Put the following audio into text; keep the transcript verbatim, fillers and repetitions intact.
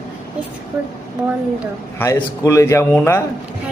School বন্ধ। High স্কুলে যাবো না।